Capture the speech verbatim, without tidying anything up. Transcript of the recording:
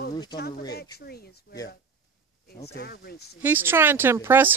Roost on the Oh, the top of that ridge. tree is where Yeah. Okay. is our roosting tree. He's trying to impress.